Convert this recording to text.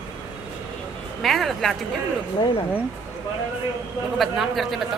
मैं लाती हूँ क्या तुम लोग? नहीं ना। मेरे को बदनाम करते बताओ।